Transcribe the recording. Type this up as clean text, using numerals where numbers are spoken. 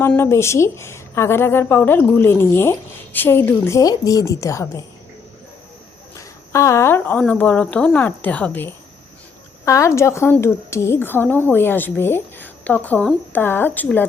সামান্য বেশি agar agar powder গুলে নিয়ে সেই দুধে দিয়ে দিতে হবে আর অনবরত নাড়তে হবে। আর যখন দুধটি ঘন হয়ে আসবে তখন তা চুলা